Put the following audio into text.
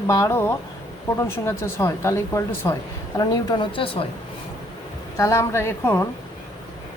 12, proton সংখ্যা হচ্ছে 6, তাহলে ইকুয়াল টু 6, তাহলে নিউট্রন হচ্ছে 6। তাহলে আমরা এখন